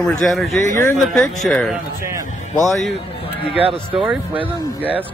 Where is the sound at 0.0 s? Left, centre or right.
Centre.